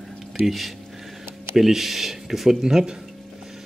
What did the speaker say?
Die ich billig gefunden habe.